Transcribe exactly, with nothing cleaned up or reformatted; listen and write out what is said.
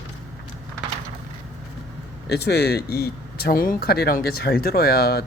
애초에 이 정훈칼이란 게 잘 들어야.